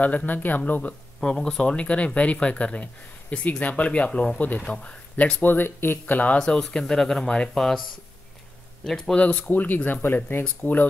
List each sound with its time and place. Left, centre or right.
0.0 s speech: left
1.2 s speech: centre
5.5 s speech: left
6.1 s speech: left
6.4 s speech: centre
8.8 s speech: centre
9.5 s speech: left